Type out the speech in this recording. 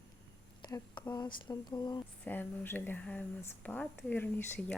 Так класно було. Все, ми вже лягаємо спати, вірніше я.